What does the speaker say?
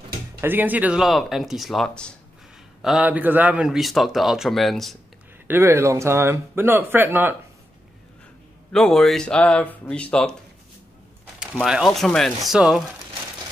As you can see, there's a lot of empty slots because I haven't restocked the Ultramans in a very long time. But not fret not. No worries, I've restocked my Ultraman. So